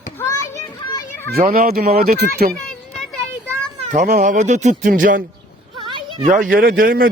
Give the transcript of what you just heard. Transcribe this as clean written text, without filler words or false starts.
Hayır, hayır, hayır. Can'ı aldım, havada tuttum. Eline değdi ama. Tamam, havada tuttum Can. Hayır. Ya yere değmedi.